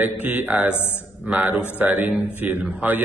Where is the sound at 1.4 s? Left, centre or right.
Right.